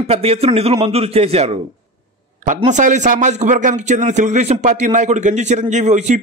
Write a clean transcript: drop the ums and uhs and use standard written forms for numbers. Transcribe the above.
పెద్ద ఎత్తున నిధులు మంజూరు చేశారు. పద్మశాలి సామాజిక వర్గానికి చెందిన తెలుగుదేశం పార్టీ నాయకుడు గంజి చిరంజీవి వైసీపీ.